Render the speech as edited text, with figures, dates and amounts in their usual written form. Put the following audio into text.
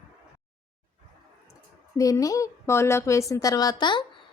దీన్ని బౌల్లోకి వేసిన తర్వాత.